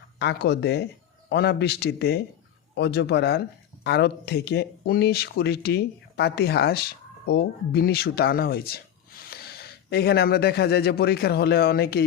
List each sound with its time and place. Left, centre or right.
0.2 s a man's voice: left